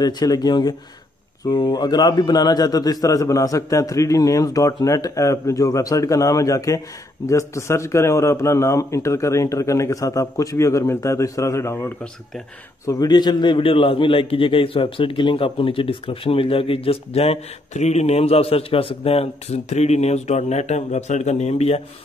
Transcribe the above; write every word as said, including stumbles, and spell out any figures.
अच्छे लगे होंगे। तो अगर आप भी बनाना चाहते हो तो इस तरह से बना सकते हैं। Three D names dot net जो वेबसाइट का नाम है, जाके जस्ट सर्च करें और अपना नाम इंटर करें। इंटर करने के साथ आप कुछ भी अगर मिलता है तो इस तरह से डाउनलोड कर सकते हैं। सो वीडियो चलते वीडियो लाजमी लाइक कीजिएगा। इस वेबसाइट की लिंक आपको नीचे डिस्क्रिप्शन मिल जाएगी। जस्ट जाएं, three D names आप सर्च कर सकते हैं। Three D names dot net है वेबसाइट का नेम भी है।